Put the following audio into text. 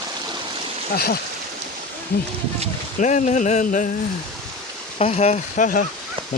ಆಹಾ. ನಾ, ನಾ, ನಾ, ನಾ. ಆಹಾ, ಆಹಾ.